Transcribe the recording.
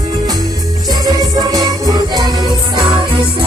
Przeżyj człowieku tę historię.